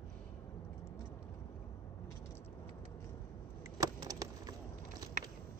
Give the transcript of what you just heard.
(no speech)